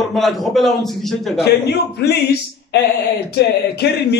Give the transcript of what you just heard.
Mara ke kgopela o ntshedišetše ka. Can you please carry me?